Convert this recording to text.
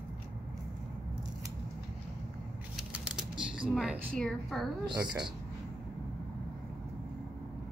She's a mess. Mark here first. Okay.